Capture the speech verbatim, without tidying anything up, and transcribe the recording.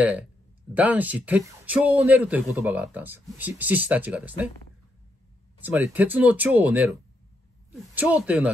男子鉄腸を練るという言葉があったんです。志士たちがですね。つまり鉄の腸を練る。腸というのは